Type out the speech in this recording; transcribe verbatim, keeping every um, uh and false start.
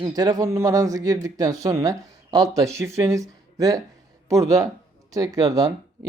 Şimdi telefon numaranızı girdikten sonra altta şifreniz ve burada tekrardan.